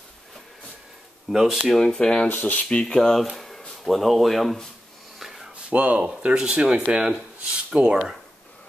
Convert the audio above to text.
No ceiling fans to speak of. Linoleum. Whoa, there's a ceiling fan. Score.